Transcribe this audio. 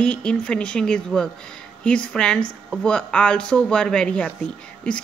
In finishing his work. His friends also were very happy.